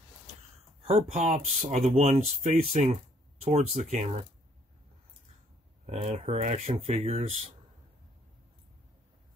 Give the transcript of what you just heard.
Her pops are the ones facing towards the camera. And her action figures.